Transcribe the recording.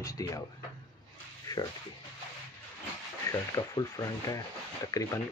दिया हुआ है शर्ट की। शर्ट का फुल फ्रंट है, तकरीबन।